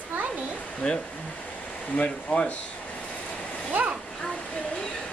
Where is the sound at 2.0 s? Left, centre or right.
Left.